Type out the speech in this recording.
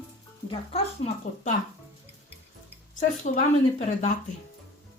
Яка смакота! Це словами не передати.